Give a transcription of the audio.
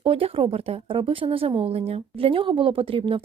Одяг Роберта робився на замовлення. Для нього було потрібно.